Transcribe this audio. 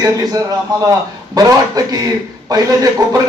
Sir, आम्हाला बरं वाटतं की पहिले जे कोपर.